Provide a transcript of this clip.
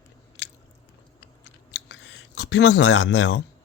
커피 맛은 아예 안 나요.